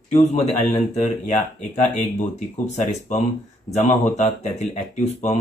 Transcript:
ट्यूब्समध्ये आल्यानंतर या एका एक भोवती खूप सारे स्पर्म जमा होतात. त्यातील ॲक्टिव्ह स्पर्म.